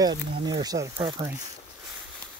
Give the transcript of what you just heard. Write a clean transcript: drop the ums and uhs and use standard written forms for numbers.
On the other side of the property.